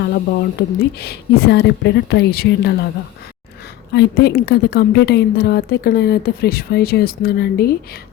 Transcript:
చాలా బాగుంటుంది. ఈసారి ఎప్పుడైనా ట్రై చేయండి అలాగా. అయితే ఇంకా అది కంప్లీట్ అయిన తర్వాత ఇక్కడ నేనైతే ఫిష్ ఫ్రై చేస్తున్నానండి.